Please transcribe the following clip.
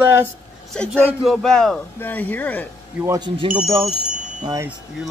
Last. Say Jingle Bell. I hear it. You watching Jingle Bells? Nice. You.